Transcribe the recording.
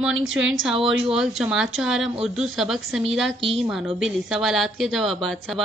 Morning students, how are you all? जमात चहारम उर्दू सबक समीरा की मानो बिल्ली। सवालात के जवाबात। सवाल।